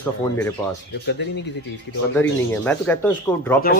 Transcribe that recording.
का फ़ोन मेरे पास। जब कदर ही नहीं किसी चीज़ की तो कदर ही नहीं है। मैं तो कहता हूँ इसको ड्रॉप।